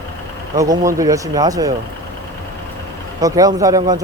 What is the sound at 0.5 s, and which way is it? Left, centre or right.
Speech, centre.